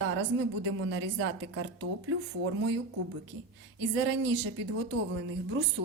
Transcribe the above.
Зараз ми будемо нарізати картоплю формою кубики. Із раніше підготовлених брусочків.